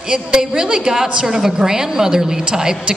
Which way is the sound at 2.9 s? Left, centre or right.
Right.